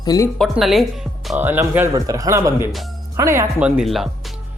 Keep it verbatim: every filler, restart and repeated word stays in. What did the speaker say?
ಇಲ್ಲಿ ಒಟ್ಟಿನಲ್ಲಿ ನಮ್ಗೆ ಹೇಳ್ಬಿಡ್ತಾರೆ, ಹಣ ಬಂದಿಲ್ಲ. ಹಣ ಯಾಕೆ ಬಂದಿಲ್ಲ?